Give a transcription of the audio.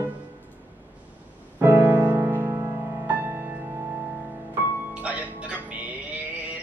Ah, ya,